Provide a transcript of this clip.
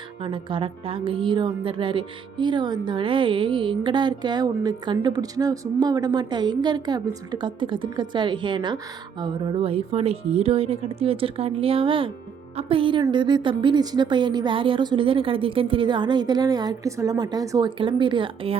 ஆனால் கரெக்டாக அங்கே ஹீரோ வந்துடுறாரு. ஹீரோ வந்தோடனே, ஏய் எங்கடா இருக்க, உன்னை கண்டுபிடிச்சுன்னா சும்மா விட மாட்டேன், எங்கே இருக்க அப்படின்னு சொல்லிட்டு கற்று கத்துன்னு கத்துறாரு. ஏன்னா அவரோட ஒய்ஃபான ஹீரோயினை கடத்தி வச்சிருக்கான் இல்லையா அவன். அப்போ ஹீரோ வந்துட்டு, தம்பி நீ சின்ன பையன், நீ வேறு யாரோ சொல்லி தான் எனக்கு கடத்திருக்கேன்னு தெரியுது, ஆனால் இதெல்லாம் நான் யார்கிட்டையும் சொல்ல மாட்டேன், ஸோ கிளம்பிடு, என்